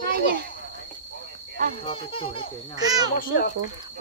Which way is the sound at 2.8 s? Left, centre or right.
Centre.